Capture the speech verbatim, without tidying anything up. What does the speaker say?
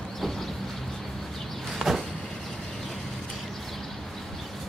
(no speech)